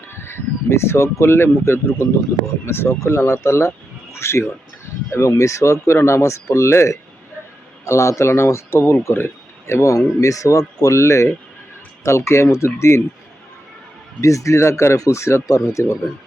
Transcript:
মিসওয়াক করলে মুখের দুর্গন্ধ দূর হয়। মিসওয়াক করলে আল্লাহ তাআলা খুশি হন এবং মিসওয়াক করে নামাজ পড়লে আল্লাহ তাআলা নামাজ কবুল করেন এবং মিসওয়াক করলে কাল কিয়ামতের দিন বিজলির আকারে পুলসিরাত পার হতে পারবেন।